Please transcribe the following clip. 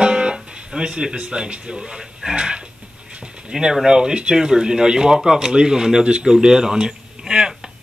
Let me see if this thing's still running. You never know. These tubers, you know, you walk off and leave them and they'll just go dead on you. Yeah.